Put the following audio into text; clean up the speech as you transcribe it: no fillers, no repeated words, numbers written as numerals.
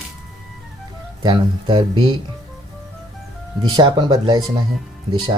त्यानंतर बी, दिशा आपण बदलायची नाही, दिशा.